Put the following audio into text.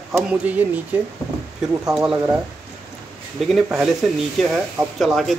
अब मुझे ये नीचे फिर उठा हुआ लग रहा है, लेकिन ये पहले से नीचे है। अब चला के।